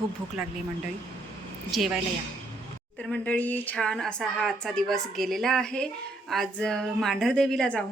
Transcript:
खूप भूक लागली मंडळी, जेवायला या. तर मंडळी, छान असा हा आजचा दिवस गेलेला आहे. आज मांढरदेवीला जाऊन.